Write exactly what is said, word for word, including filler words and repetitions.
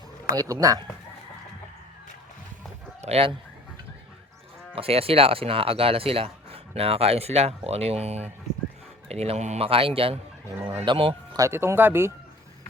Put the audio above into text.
Pangitlog na. So, ayan. Masaya sila kasi nakakagala sila. Nakakain sila kung ano yung kanilang makain dyan. Yung mga damo. Kahit itong gabi.